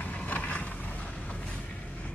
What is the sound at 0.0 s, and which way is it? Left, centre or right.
Vehicle, left.